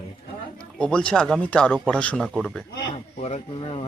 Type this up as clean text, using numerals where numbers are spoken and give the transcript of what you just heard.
ও বলছে আগামীতে আরও পড়াশোনা করবে। হ্যাঁ, পড়াশোনা।